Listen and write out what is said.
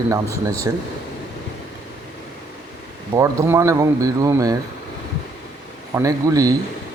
নাম শুনেছেন। বর্ধমান এবং বীরভূমের অনেকগুলি।